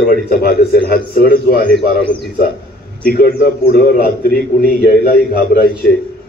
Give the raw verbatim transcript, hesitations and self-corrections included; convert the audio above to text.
वाडीचा भाग असेल, हा चढ जो आहे बारामतीचा, तिकडनं पुढं रात्री कुणी यायलाही घाबरायचे.